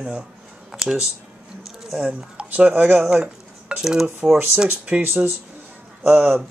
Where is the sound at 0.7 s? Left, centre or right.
Centre.